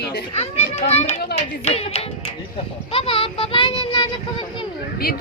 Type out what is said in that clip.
Kandırıyorlar bizi. Baba, babaannemlerde kalabilir miyim? Bir.